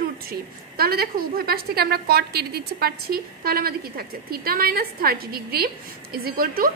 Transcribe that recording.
√3। তাহলে দেখো, উভয় পাশ থেকে আমরা কট কেটে দিতে পারছি। তাহলে আমাদের কি থাকছে? Theta minus 30 degree is equal to।